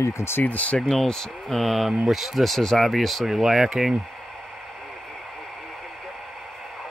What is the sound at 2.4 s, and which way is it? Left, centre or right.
Speech, centre.